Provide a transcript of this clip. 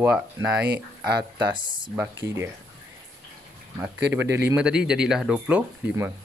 Bawa naik atas baki dia. Maka daripada 5 tadi jadilah 25.